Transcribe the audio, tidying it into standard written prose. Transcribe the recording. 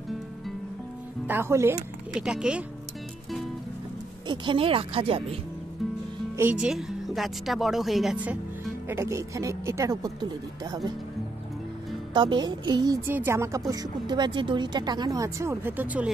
তাহলে এটাকে এখানে রাখা যাবে। এই যে গাছটা বড় হয়ে গেছে, এটাকে এখানে এটার উপর তুলে দিতে হবে। তবে এই যে জামা কাপড় শুকুর দেওয়ার যে দড়িটা টাঙানো আছে ওর ভেতর চলে।